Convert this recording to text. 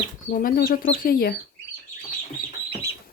Бо в мене вже трохи є.